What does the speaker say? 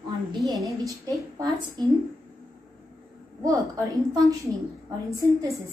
On DNA which take parts in work or in functioning or in synthesis.